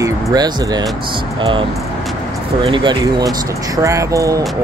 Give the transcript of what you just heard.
Residence for anybody who wants to travel.